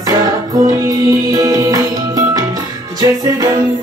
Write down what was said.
कोई जैसे रंग।